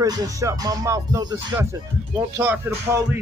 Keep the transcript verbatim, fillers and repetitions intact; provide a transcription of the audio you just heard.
Prison, shut my mouth, no discussion. Won't talk to the police.